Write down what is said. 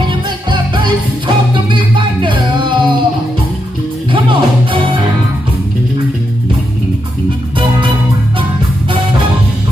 You make that bass talk to me back there? Come on.